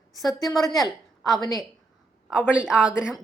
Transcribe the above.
സത്യം പറഞ്ഞാൽ അവന് അവളിൽ ആഗ്രഹം.